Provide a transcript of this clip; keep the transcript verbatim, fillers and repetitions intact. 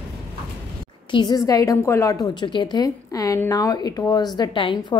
Thesis guide हमको allot हो चुके थे and now it was the time for.